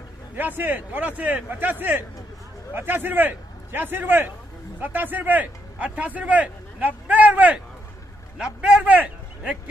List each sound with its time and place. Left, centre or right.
0.4 s a man's voice: right